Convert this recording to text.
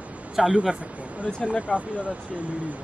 चालू कर सकते हैं। और इसके अंदर काफ़ी ज़्यादा अच्छी LED है।